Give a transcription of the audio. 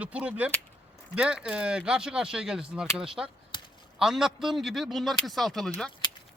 Problem de karşı karşıya gelirsiniz arkadaşlar. Anlattığım gibi bunlar kısaltılacak.